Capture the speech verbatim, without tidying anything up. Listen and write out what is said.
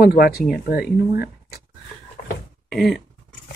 One's watching it, but you know what? Eh.